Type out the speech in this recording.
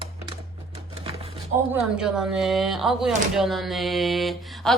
어구 얌전하네. 아구 얌전하네. 아.